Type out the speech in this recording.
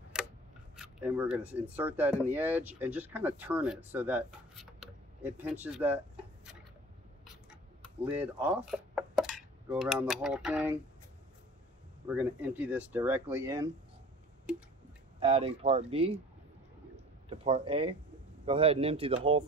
And we're going to insert that in the edge and just kind of turn it so that it pinches that lid off. Go around the whole thing. We're going to empty this directly in, adding part B to part A. Go ahead and empty the whole